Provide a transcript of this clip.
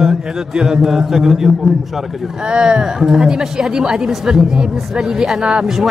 الاعداد ديال هذا التاكره ديالكم، المشاركة ديالكم؟ هذه ماشي هذه بالنسبة لي أنا مجموعة.